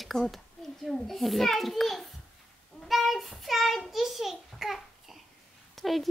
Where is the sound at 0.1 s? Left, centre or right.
Centre.